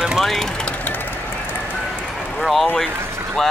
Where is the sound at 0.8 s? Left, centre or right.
Left.